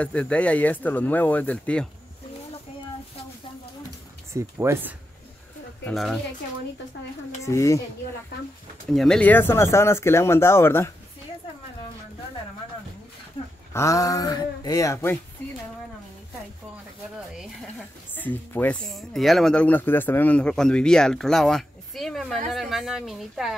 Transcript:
Es de ella y esto, lo nuevo, es del tío. Sí, es lo que ella está usando ahora. Sí, pues. Mire qué bonito está dejando. Sí. La cama. Doña Meli, esas son las sábanas que le han mandado, ¿verdad? Sí, esa me lo mandó la hermana Minita. Ah, ella fue. Sí, la hermana Minita, y con recuerdo de ella. Sí, pues. Sí, y ella le mandó algunas cosas también cuando vivía al otro lado, ¿ah? Sí, me mandó la hermana Minita.